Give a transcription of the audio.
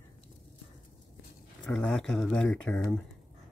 For lack of a better term,